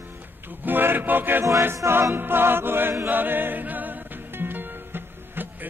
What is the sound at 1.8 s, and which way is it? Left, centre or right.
Music, right.